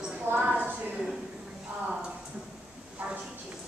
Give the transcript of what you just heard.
Apply to our teaching.